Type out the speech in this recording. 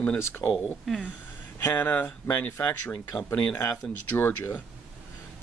Bituminous coal. Hanna Manufacturing Company in Athens, Georgia.